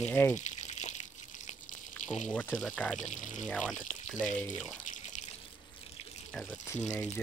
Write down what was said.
Hey, go water the garden. And me, I wanted to play. Or as a teenager.